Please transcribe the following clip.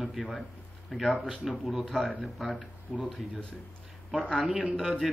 કહેવાય, કારણ કે આ પ્રશ્ન પૂરો થાય એટલે પાઠ પૂરો થઈ જશે. પણ આની અંદર જે